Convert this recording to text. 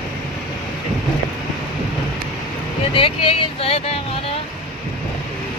ये देखिए, ये ज़ैद है हमारा।